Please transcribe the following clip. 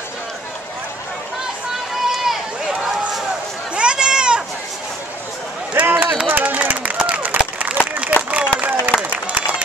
Get him! Yeah, that's what I mean. They're being big boys right here.